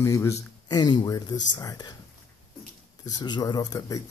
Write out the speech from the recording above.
Neighbors anywhere to this side. This is right off that big